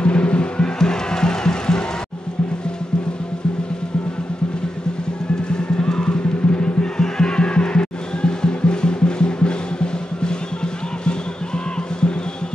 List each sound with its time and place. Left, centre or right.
0.0 s music: left
0.7 s music: left
5.5 s music: left